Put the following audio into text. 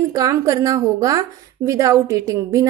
काम करना होगा, विदाउट ईटिंग, बिना।